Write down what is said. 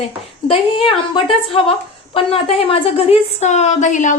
दही हे आंबटच हवं, पण आता हे माझं घरीच दही लावलं.